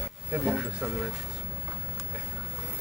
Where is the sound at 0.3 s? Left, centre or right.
Centre.